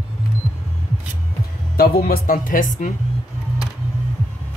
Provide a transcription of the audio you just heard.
Da wo wir es dann testen.